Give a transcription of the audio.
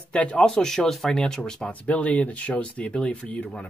That also shows financial responsibility, and it shows the ability for you to run a